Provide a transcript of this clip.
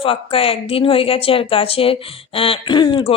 পাক্কা একদিন হয়ে গেছে আর গাছের।